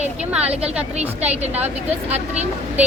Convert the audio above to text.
ആയിരിക്കും ആളുകൾക്ക് അത്രയും ഇഷ്ടമായിട്ടുണ്ടാവുക. Because അത്രയും.